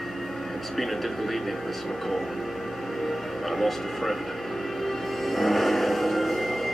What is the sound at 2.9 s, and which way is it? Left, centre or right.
Music, centre.